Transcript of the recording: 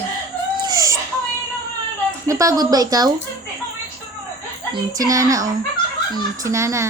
Napagod ba ikaw? Si Nana, oh. Si Nana.